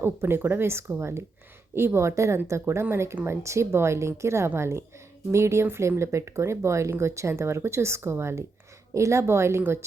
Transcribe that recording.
ఉప్పుని కూడా వేసుకోవాలి. ఈ వాటర్ అంతా కూడా మనకి మంచి బాయిలింగ్కి రావాలి. మీడియం ఫ్లేమ్లో పెట్టుకొని బాయిలింగ్ వచ్చేంత వరకు చూసుకోవాలి. ఇలా బాయిలింగ్.